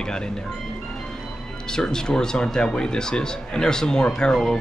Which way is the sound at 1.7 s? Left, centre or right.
Centre.